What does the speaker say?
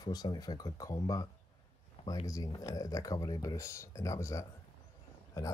475 called Combat magazine, and it had a cover of Bruce, and that was it. And